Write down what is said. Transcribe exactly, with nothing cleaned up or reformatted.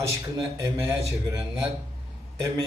Aşkını emeğe çevirenler, emeği.